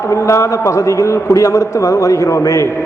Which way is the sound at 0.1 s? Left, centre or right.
Left.